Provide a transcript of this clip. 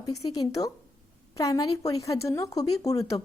টপিক্সই কিন্তু প্রাইমারি পরীক্ষার জন্য খুবই গুরুত্বপূর্ণ।